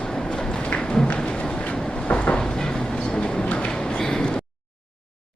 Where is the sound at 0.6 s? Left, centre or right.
Left.